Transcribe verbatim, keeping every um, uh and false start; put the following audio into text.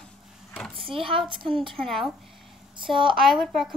See how it's gonna turn out. So I would recommend.